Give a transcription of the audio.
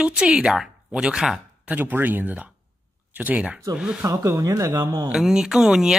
就这一点，我就看它就不是银子的，就这一点。这不是看了更有年代感吗？嗯，你更有年。